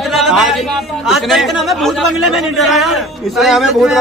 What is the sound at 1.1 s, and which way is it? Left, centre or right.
A man's voice, centre.